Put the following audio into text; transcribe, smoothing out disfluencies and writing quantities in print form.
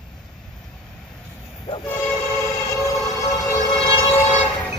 (no speech)